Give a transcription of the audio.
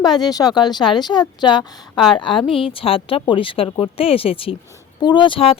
বাজে সকাল 7:30, আর আমি ছাদটা পরিষ্কার করতে এসেছি। পুরো ছাদ।